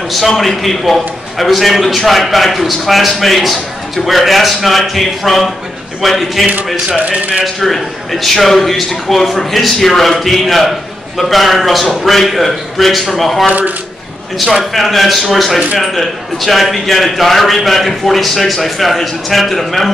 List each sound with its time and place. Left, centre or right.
0.4 s a man's voice: centre
6.9 s speech: right
7.6 s a man's voice: centre